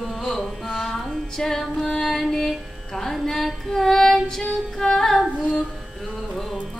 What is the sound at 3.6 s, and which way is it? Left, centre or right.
Female singing, centre.